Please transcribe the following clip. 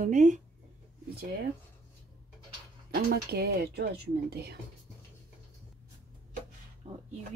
다음에 이제 딱 맞게 쪼아주면 돼요. 이